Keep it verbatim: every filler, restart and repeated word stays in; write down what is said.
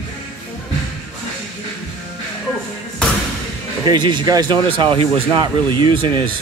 Okay, did you guys notice how he was not really using his